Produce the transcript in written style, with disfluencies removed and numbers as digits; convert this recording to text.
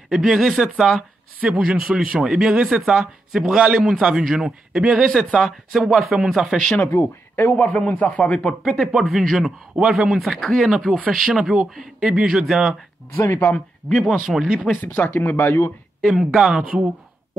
Ebyen resèt sa, se pou jwenn solisyon. Ebyen resèt sa, se pou rale moun sa vin jwenn ou. Ebyen resèt sa, se pou pral fè moun sa fè chen nan pye w. E ou pral fè moun sa frape pòt, pete pòt vin jwenn ou. Ou pral fè moun sa kriye nan pye w, fè chen nan pye w. Ebyen jodi a, zanmi pa m, byen pran swen w, li prensip sa ke mwen bay yo, e m garanti w.